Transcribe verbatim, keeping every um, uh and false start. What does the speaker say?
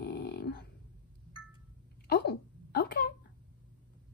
Oh, okay.